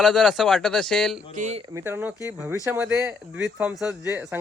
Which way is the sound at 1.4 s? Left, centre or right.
Right.